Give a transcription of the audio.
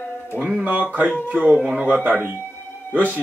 女海峡物語、吉。